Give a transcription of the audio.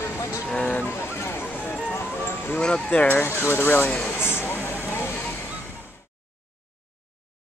And we went up there to where the railing is.